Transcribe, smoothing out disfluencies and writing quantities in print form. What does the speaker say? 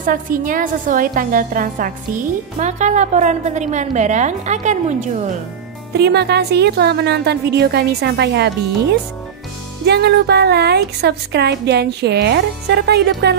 Transaksinya sesuai tanggal transaksi, maka laporan penerimaan barang akan muncul. Terima kasih telah menonton video kami sampai habis. Jangan lupa like, subscribe, dan share, serta hidupkan